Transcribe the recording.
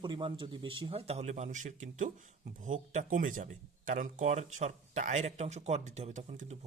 পরিমাণ যদি বেশি হয় তাহলে মানুষের কিন্তু ভোগটা কমে যাবে, কারণ কর সরকার আয়ের একটা অংশ কর দিতে হবে, তখন কিন্তু।